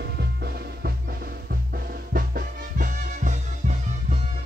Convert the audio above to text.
(no speech)